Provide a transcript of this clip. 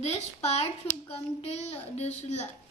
This part should come till this.